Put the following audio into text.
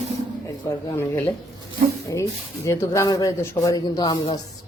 একবার গ্রামে গেলে। এই যেহেতু গ্রামের বাড়িতে সবারই কিন্তু আম গাছ।